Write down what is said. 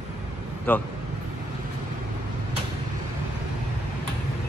Rồi.